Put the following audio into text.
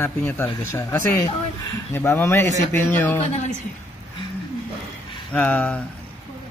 Hanapin niyo talaga siya. Kasi, di ba, mamaya isipin niyo, Ikaw na lang, sir.